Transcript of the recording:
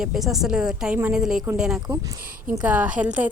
చెప్పేసి అసలు టైం అనేది లేకుండే నాకు. ఇంకా హెల్త్ అయితే.